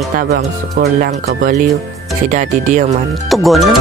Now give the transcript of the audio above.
Tabang, sukur lang kabaliw si Daddy Diamante. Tugon ng